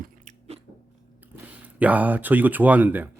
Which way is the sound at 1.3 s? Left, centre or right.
Centre.